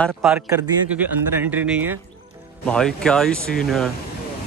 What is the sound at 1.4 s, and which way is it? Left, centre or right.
Speech, centre.